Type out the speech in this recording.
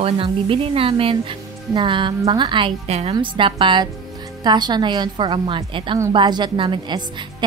Ng bibili namin na mga items, dapat kasya na yon for a month. At ang budget namin is